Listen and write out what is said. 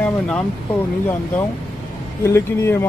मैं नाम तो नहीं जानता हूँ ये, लेकिन ये।